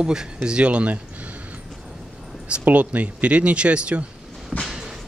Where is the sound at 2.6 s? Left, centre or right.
Right.